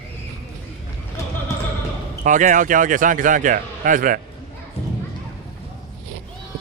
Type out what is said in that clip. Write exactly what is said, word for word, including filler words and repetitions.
オッケーオッケーオッケー、 Thank you thank you。 Nice play。